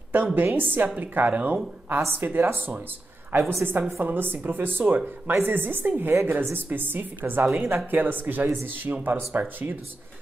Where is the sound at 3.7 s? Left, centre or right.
Right.